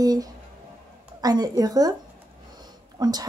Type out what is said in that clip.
Wie eine Irre und